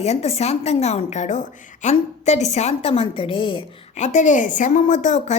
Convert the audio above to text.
ఎంత శాంతంగా ఉంటాడో అంతటి శాంతమంతుడే. అతడే శమముతో.